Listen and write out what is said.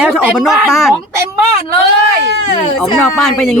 ถ้าออกมานอกบ้าน ของเต็มบ้านเลย นี่ออกมานอกบ้านเป็นอย่าง